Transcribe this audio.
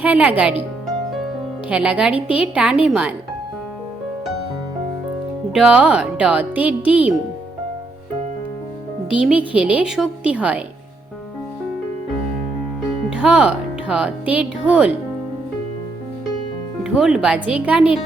ঠেলা গাড়ি, ঠেলা গাড়িতে টানে মাল। ড, ডতে ডিম, ডিমে খেলে শক্তি হয়। ঢ, ঢতে ঢোল, ঢোল বাজে গানের।